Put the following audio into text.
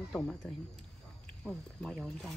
Tùng ạ tụi. Ôi, mọi dầu.